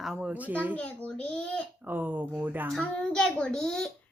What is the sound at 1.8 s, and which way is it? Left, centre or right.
Speech, right.